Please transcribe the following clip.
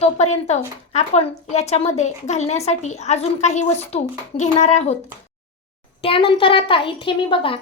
तोपर्यंत आपण याच्यामध्ये घालण्यासाठी अजून काही वस्तू घेणार आहोत. त्यानंतर आता इथे मी बघा.